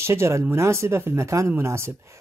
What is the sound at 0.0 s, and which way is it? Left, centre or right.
Speech, right.